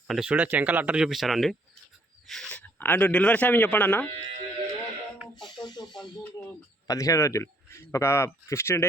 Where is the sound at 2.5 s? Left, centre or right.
Left.